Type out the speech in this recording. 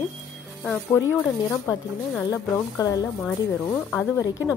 பொரியோட நிறம் பார்த்திங்கன்னா நல்லா ப்ரௌன் கலரில் மாறி வரும். அது வரைக்கும் நம்ம